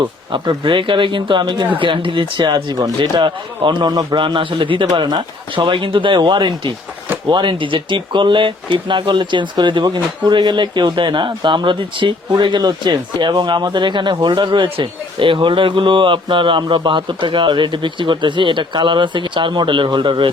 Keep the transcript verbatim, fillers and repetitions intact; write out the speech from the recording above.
আপনার ব্রেকারে কিন্তু আমি কিন্তু গ্যারান্টি দিচ্ছি আজীবন, যেটা অন্য অন্য ব্র্যান্ড আসলে দিতে পারে না। সবাই কিন্তু দেয় ওয়ারেন্টি, ওয়ারেন্টি যে টিপ করলে, টিপ না করলে চেঞ্জ করে দিব, কিন্তু পুড়ে গেলে কেউ দেয় না। তো আমরা দিচ্ছি পুড়ে গেলেও চেঞ্জ। এবং আমাদের এখানে হোল্ডার রয়েছে, এই হোল্ডারগুলো আপনার আমরা বাহাত্তর টাকা রেটে বিক্রি করতেছি। এটা কালার আছে কি চার মডেলের হোল্ডার রয়েছে।